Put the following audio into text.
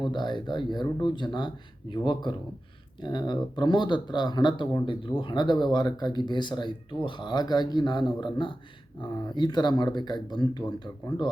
ಸಮುದಾಯದ ಎರಡು ಜನ ಯುವಕರು ಪ್ರಮೋದ್ ಹತ್ರ ಹಣ ತಗೊಂಡಿದ್ದರು. ಹಣದ ವ್ಯವಹಾರಕ್ಕಾಗಿ ಬೇಸರ ಇತ್ತು, ಹಾಗಾಗಿ ನಾನು ಅವರನ್ನು ಈ ಥರ ಮಾಡಬೇಕಾಗಿ ಬಂತು ಅಂತ ಹೇಳ್ಕೊಂಡು.